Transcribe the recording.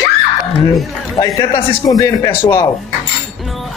A Esther tá se escondendo, pessoal.